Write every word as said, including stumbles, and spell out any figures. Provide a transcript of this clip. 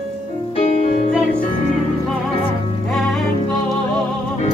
Than silver and gold.